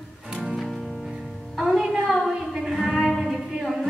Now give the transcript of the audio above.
Only know you've been high when you're feeling.